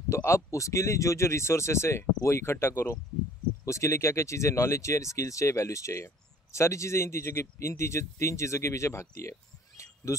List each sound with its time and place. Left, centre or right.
0.1 s speech: left